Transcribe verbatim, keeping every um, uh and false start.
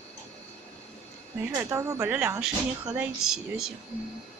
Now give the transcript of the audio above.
没事，到时候把这两个视频合在一起就行。